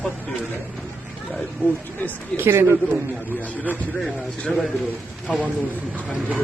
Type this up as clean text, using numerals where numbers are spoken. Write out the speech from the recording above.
Patlıyor öyle. Yani bu eski Kiremit. çıradır onlar yani. Çıra çıra Ha, çıradır o. Tavan olsun, pencere.